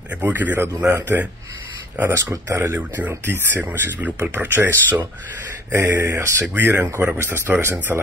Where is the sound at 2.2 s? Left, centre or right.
Right.